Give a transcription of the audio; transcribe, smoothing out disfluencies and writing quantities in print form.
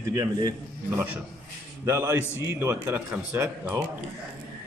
بيعمل إيه؟ flusher. ده ال IC اللي هو الثلاث خمسات اهو.